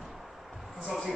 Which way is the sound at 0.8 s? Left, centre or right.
Centre.